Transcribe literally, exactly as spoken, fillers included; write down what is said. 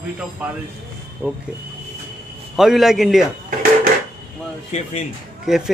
Bit of Far East. Okay. How you like India? Caffeine. Cafe.